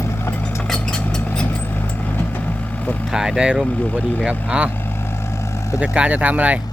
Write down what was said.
คนถ่ายได้ร่มอยู่พอดีเลยครับอ๋อ ผู้จัดการจะทำอะไร